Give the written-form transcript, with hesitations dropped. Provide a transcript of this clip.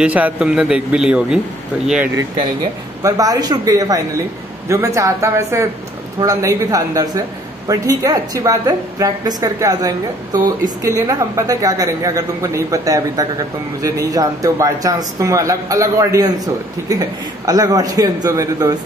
ये शायद तुमने देख भी ली होगी, तो ये एडिट करेंगे। पर बारिश रुक गई है फाइनली, जो मैं चाहता वैसे थोड़ा नहीं भी था अंदर से, पर ठीक है, अच्छी बात है, प्रैक्टिस करके आ जाएंगे। तो इसके लिए ना हम पता है क्या करेंगे, अगर तुमको नहीं पता है अभी तक, अगर तुम मुझे नहीं जानते हो बाय चांस, तुम अलग अलग ऑडियंस हो, ठीक है, अलग ऑडियंस हो मेरे दोस्त।